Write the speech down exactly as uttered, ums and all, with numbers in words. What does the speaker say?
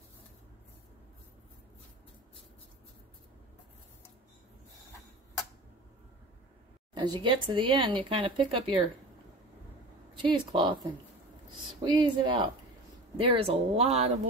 As you get to the end, you kind of pick up your cheesecloth and squeeze it out. There is a lot of